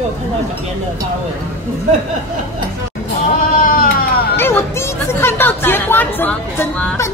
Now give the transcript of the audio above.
有看到小编的发文。哇！哎，我第一次看到节瓜整整半。